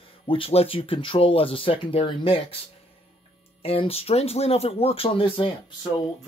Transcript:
which lets you control as a secondary mix. And strangely enough, it works on this amp. So